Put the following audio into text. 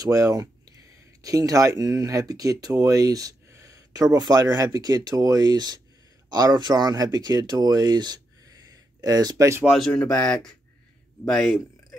Well. King Titan, Happy Kid Toys, Turbo Fighter, Happy Kid Toys, Autotron, Happy Kid Toys, Space Wiser in the back by